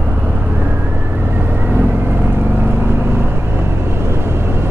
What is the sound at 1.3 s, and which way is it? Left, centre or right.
Vehicle, right.